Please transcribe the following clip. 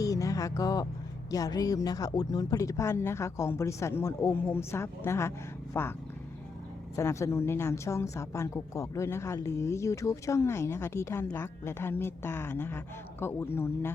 นะคะก็อย่าลืมนะคะ อุดหนุนผลิตภัณฑ์นะคะ ของบริษัทมนโอมโฮมซับนะคะ ฝาก สนับสนุนในนามช่องสาวปานกกอกด้วยนะคะ หรือ YouTube ช่องไหนนะคะ ที่ท่านรักและท่านเมตตานะคะ ก็อุดหนุนนะ